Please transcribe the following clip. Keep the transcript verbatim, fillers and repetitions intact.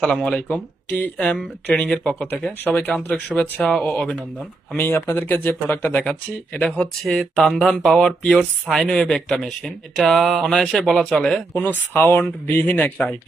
আসসালামু আলাইকুম। T M training এর পক্ষ থেকে সবাইকে আন্তরিক শুভেচ্ছা ও অভিনন্দন। আমি আপনাদেরকে যে প্রোডাক্টটা দেখাচ্ছি, এটা হচ্ছে তানধান পাওয়ার pure sine wave একটা মেশিন। এটা অনায়াসে বলা চলে কোনো সাউন্ড বিহীন একটা আইপি।